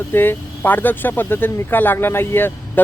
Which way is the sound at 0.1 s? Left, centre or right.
Left.